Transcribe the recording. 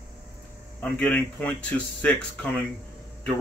I'm getting 0.26 coming